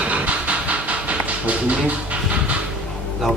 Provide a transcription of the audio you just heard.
พอทีนี้ เรา